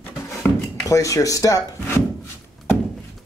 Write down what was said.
Place your step.